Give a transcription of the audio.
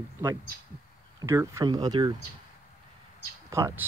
like dirt from other pots.